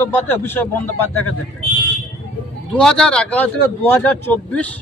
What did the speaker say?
বন্দ্যোপাধ্যায়, অভিষেক বন্দ্যোপাধ্যায়কে দেখে 2011 থেকে 2024।